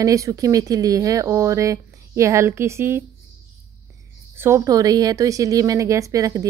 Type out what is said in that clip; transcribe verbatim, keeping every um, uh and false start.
मैंने सूखी मेथी ली है और ये हल्की सी सॉफ्ट हो रही है, तो इसीलिए मैंने गैस पे रख दिया।